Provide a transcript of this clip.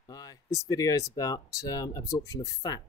Hi, this video is about absorption of fat.